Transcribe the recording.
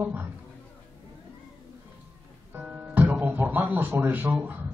Pero conformarnos con eso.